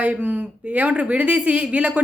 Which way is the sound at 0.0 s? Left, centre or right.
Right.